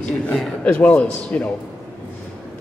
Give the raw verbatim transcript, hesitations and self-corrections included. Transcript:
As well as, you know,